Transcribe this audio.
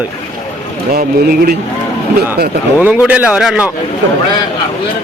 ആ, മൂന്നും കൂടി. മൂന്നും കൂടിയല്ല, ഒരെണ്ണം.